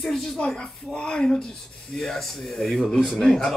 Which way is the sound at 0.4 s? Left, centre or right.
Centre.